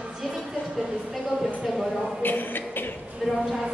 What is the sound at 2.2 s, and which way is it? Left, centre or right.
Speech, left.